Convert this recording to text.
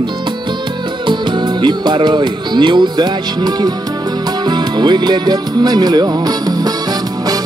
И порой неудачники выглядят на миллион.